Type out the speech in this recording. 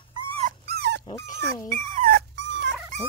Okay.